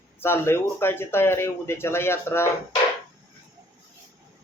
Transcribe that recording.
चाललंय उरकायची तयारी, उद्याच्याला यात्रा.